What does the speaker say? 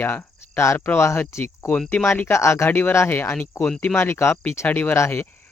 Star प्रवाहची कोणती मालिका आघाडीवर आहे आणि कोणती मालिका पिछाडीवर आहे?